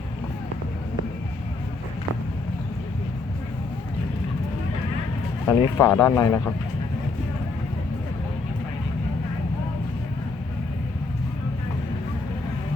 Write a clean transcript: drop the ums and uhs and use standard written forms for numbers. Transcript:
อันนี้ฝาด้านในนะครับ